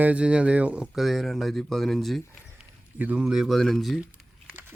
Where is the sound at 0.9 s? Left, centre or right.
Centre.